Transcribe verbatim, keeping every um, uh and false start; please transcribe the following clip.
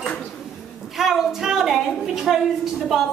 Carol Townend, betrothed to the barber.